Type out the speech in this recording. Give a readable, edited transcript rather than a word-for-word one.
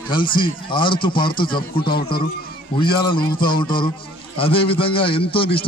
కలిసి ఆడుతూ పాడుతూ జరుపుకుంటూ ఉంటారు, ఉయ్యాలలు ఊగుతూ ఉంటారు. అదేవిధంగా ఎంతో నిష్ఠ.